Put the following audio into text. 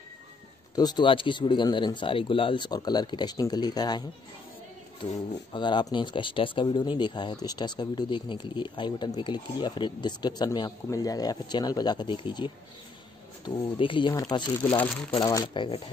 दोस्तों आज की इस वीडियो के अंदर इन सारे गुलाल्स और कलर की टेस्टिंग कर लेकर आए हैं। तो अगर आपने इसका स्टेस का वीडियो नहीं देखा है तो स्टेस का वीडियो देखने के लिए आई बटन पर क्लिक कीजिए या फिर डिस्क्रिप्शन में आपको मिल जाएगा या फिर चैनल पर जाकर देख लीजिए। तो देख लीजिए हमारे पास ये गुलाल है, बड़ा वाला पैकेट है।